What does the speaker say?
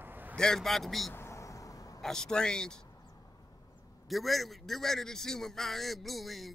There's about to be a strange. Get ready to see what Brian Blue.